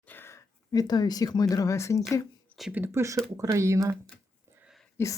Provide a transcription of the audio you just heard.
Вітаю всіх, мої дорогесенькі. Чи підпише Україна із